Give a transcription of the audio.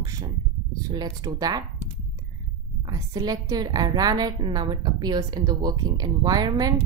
So let's do that. I selected, I ran it, and now it appears in the working environment.